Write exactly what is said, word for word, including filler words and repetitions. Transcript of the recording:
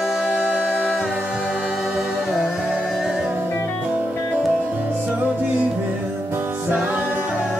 So deep inside.